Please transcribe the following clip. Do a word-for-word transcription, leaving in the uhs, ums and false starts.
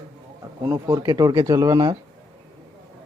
আর কোনো ফোর কে টোরকে চলবে না আর।